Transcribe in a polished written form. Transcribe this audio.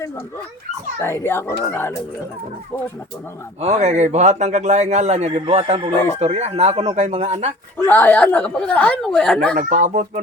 Man ko. Kay di ako na nalag na ko ng post na ko na nga. Okay, kay buhatan kag laing ngalan niya, gibuhatan pug laing istorya. Na ako no kay mga anak. Wala ay anak kapag ay mo kay anak. Nagpaabot ko.